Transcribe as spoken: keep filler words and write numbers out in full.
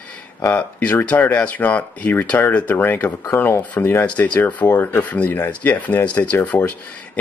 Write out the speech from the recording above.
Uh, he's a retired astronaut. He retired at the rank of a colonel from the United States Air Force, or from the United, yeah, from the United States Air Force.